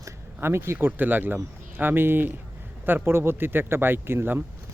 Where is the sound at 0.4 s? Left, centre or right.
Right.